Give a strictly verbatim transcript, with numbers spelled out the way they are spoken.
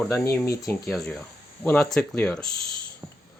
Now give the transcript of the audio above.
Burada New Meeting yazıyor. Buna tıklıyoruz.